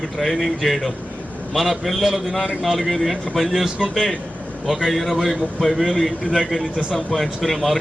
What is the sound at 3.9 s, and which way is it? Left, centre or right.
A man's voice, centre.